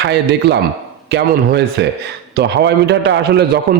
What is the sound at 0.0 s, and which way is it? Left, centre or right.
A man's voice, right.